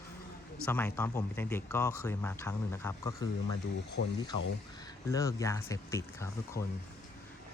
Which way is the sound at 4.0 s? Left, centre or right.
Left.